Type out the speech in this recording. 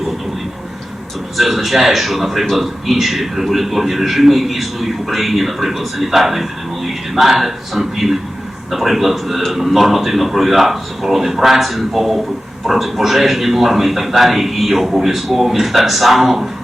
Виготовлення. Тобто це означає, що, наприклад, інші регуляторні режими, які існують в Україні, наприклад, санітарно-епідеміологічний нагляд, СанПіни, наприклад, нормативно-правові акти з охорони праці НПОП, протипожежні норми і так далі, які є обов'язковими, так само.